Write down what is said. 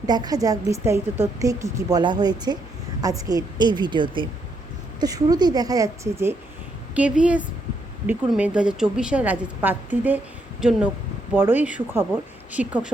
দেখা যাক বিস্তারিত তথ্যে কী কী বলা হয়েছে আজকের এই ভিডিওতে। তো শুরুতেই দেখা যাচ্ছে যে কেভিএস রিক্রুটমেন্ট 2024 সালে রাজ্যের প্রার্থীদের জন্য বড়ই সুখবর। শিক্ষক।